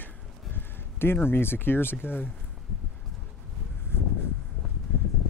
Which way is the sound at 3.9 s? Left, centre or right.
Left.